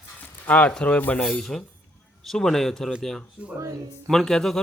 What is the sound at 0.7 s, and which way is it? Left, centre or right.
Speech, centre.